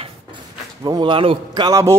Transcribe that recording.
Vamos lá no Calabouço.